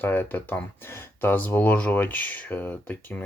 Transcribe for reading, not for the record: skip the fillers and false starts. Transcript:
Там та зволожувач такими.